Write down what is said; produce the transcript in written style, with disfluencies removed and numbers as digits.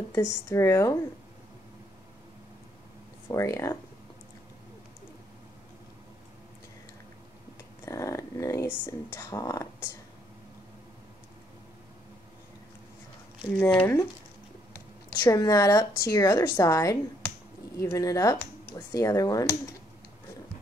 Put this through for you. Get that nice and taut. And then trim that up to your other side. Even it up with the other one.